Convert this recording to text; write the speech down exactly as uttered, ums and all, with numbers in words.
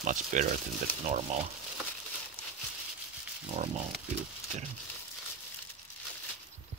Much better than the normal normal filter.